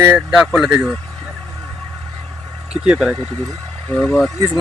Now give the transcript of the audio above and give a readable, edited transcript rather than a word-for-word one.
डाग पडला त्याच्यावर. किती एकर आहे कोथिंबीर? 30.